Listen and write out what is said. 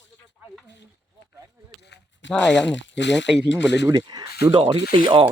ใช่ครับเนี่ยเลี้ยงตีทิ้งหมดเลยดูดิดูดอกที่ตีออก